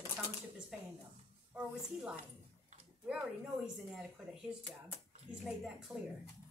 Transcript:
The township is paying them. Or was he lying? We already know he's inadequate at his job. He's made that clear.